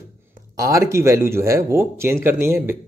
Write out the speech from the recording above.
Are की value जो है वो चेंज करनी है।